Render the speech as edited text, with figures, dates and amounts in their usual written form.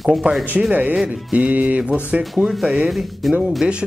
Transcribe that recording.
Compartilha ele e você curta ele e não deixe